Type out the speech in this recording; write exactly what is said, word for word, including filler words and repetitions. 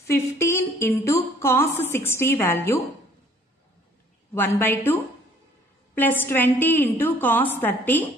Fifteen into cos sixty value one by two plus twenty into cos thirty.